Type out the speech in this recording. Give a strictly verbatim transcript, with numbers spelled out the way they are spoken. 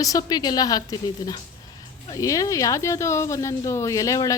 ಸೊಪ್ಪಿಗೆಲ್ಲ ಹಾಕ್ತೀನಿ ಇದನ್ನು. ಏ ಯಾವುದ್ಯಾವುದೋ ಒಂದೊಂದು ಎಲೆ ಒಳಗೆ.